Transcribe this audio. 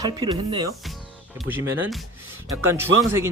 탈피를 했네요. 보시면은 약간 주황색인.